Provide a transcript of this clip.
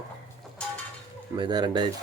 இதுதான்.